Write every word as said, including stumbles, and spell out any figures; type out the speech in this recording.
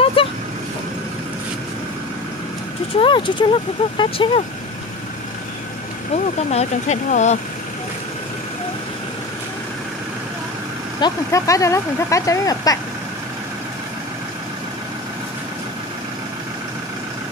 Chú chú chú chú nó có cá chế. Ô, con mèo trong sạch thò. Nó còn thóc cá cho nó còn thóc cá cho nó là bạn.